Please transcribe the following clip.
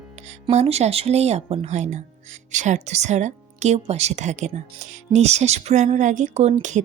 মানুষ আসলেই আপন হয় না, স্বার্থ ছাড়া কেউ পাশে থাকে না। নিঃশ্বাস ফুরানোর আগে কোন ক্ষেত।